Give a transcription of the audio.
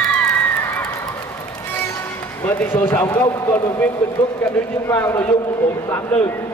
Với tỷ số 6-0, vận động viên Bình Phước giành huy chương vàng nội dung 48 nữ.